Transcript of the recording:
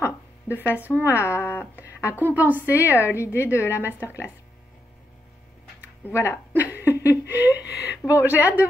de façon à compenser l'idée de la masterclass. Voilà. Bon, j'ai hâte de